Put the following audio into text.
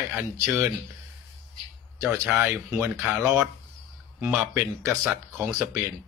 อัญเชิญ เจ้าชายฮวนคาร์ลอส มาเป็นกษัตริย์ของสเปน